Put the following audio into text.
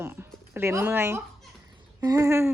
เรียนเมื่อย